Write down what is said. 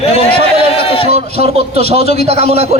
এবং সকলের কাছে সর্বোচ্চ সহযোগিতা কামনা করে।